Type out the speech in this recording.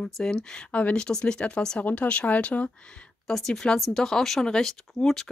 Sehen. Aber wenn ich das Licht etwas herunterschalte, dass die Pflanzen doch auch schon recht gut